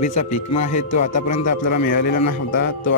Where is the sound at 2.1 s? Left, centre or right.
Left.